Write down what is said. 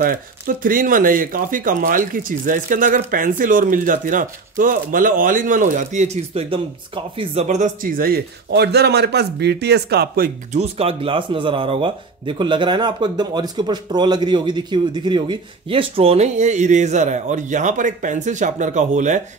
है। तो 3 in 1 है ये, काफी कमाल की चीज है। इसके अंदर अगर पेंसिल और मिल जाती ना तो मतलब all in one हो जाती है चीज, तो एकदम काफी जबरदस्त चीज है ये। और इधर हमारे पास BTS का आपको एक जूस का ग्लास नजर आ रहा होगा, देखो लग रहा है ना आपको एकदम, और इसके ऊपर स्ट्रॉ लग रही होगी, दिख रही होगी। ये स्ट्रॉ नहीं, ये इरेजर है। और यहाँ पर एक पेंसिल शार्पनर का होल है।